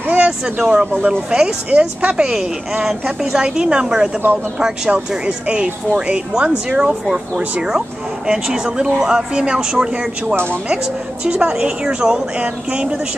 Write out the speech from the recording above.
This adorable little face is Peppy, and Peppy's ID number at the Baldwin Park Shelter is A4810440, and she's a little female short-haired Chihuahua mix. She's about 8 years old and came to the